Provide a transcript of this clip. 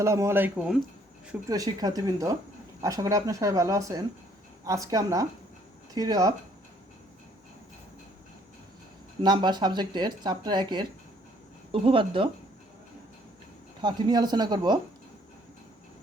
আসসালামু আলাইকুম সুপ্রিয় শিক্ষার্থীবৃন্দ, আশা করি আপনারা সবাই ভালো আছেন। আজকে আমরা theory of number সাবজেক্টের চ্যাপ্টার 1-এর উপপাদ্য 30 নিয়ে আলোচনা করব।